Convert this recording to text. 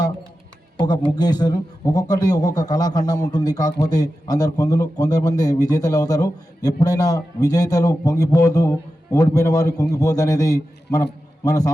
ఒక ముగ్గేశారు. ఒక్కొక్కటి ఒక్కొక్క కళాఖండం ఉంటుంది. కాకపోతే అందరు కొంతమంది విజేతలు అవుతారు. ఎప్పుడైనా విజేతలు పొంగిపోవద్దు, ఓడిపోయిన వారు కుంగిపోవద్దు అనేది మన మన.